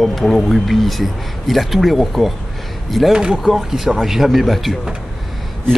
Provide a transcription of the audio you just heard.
Pour le rugby, il a tous les records. Il a un record qui ne sera jamais battu. Il